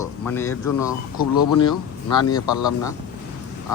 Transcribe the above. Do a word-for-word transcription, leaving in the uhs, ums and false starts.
মানে এর জন্য খুব লোভনীয়, না নিয়ে পারলাম না।